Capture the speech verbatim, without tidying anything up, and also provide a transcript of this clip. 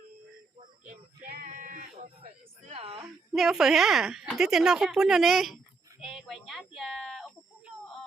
Nè ở phở ha, thế tiền nào không bún rồi nè.